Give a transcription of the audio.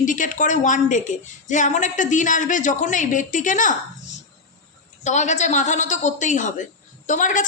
Indicate করে one ডেকে, যে এমন একটা দিন আসবে যখন এই ব্যক্তিকে না তোমার কাছে মাথা নত করতেই হবে, তোমার কাছে।